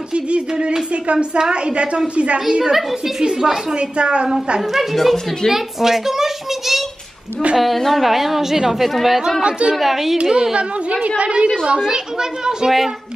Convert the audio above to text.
Qui disent de le laisser comme ça et d'attendre qu'ils arrivent pour qu'ils puissent voir son état mental. Ouais. Qu'est-ce qu'on mange midi? Non, on va rien manger là en fait, on va attendre que tout le monde arrive. Nous, on va manger, mais pas lui quoi. On va te manger. Ouais.